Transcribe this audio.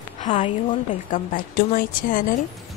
Hi all, welcome back to my channel.